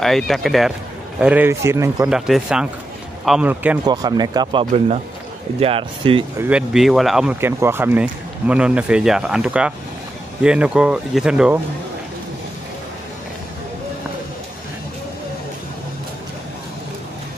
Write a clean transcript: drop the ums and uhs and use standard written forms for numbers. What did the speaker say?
Ay takk der réussir nañ ko, ndaxte sànq amul kenn koo xam ne capable na jaar ci wet bi, wala amul kenn koo xam ne mënoon na fee jaar. En tout cas yéen a ko gisandoo.